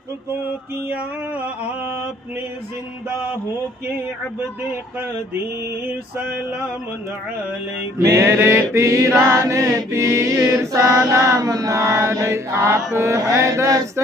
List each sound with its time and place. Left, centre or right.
8.2 s mantra: right
8.7 s mantra: right